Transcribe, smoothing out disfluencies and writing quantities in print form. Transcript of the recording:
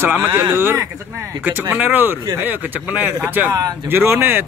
Selamat ya, Lur. Gecek meneh, Lur. Ayo gecek meneh, gecek. Jerone.